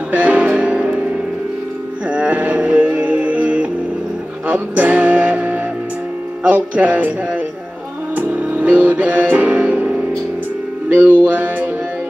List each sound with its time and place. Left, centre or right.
0.1 s music: right
2.0 s a sound: right
4.5 s music: right
6.5 s speech: right
8.2 s music: right
10.9 s music: right